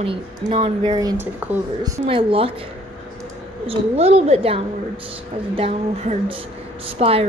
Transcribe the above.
Non-varianted clovers. My luck is a little bit downwards, of downwards spiral.